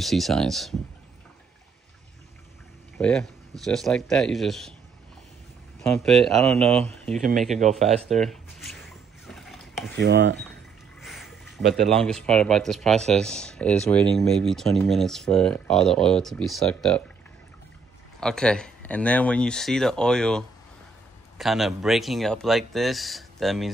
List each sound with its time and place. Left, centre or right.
0.0 s speech: centre
3.0 s speech: centre
5.8 s speech: centre
9.2 s mechanisms: centre
9.9 s speech: right
11.0 s speech: centre
18.2 s speech: centre